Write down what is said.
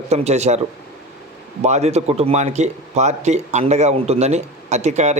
వ్యక్తం చేశారు. బాధిత కుటుంబానికి పార్టీ అండగా ఉంటుందని అధికార.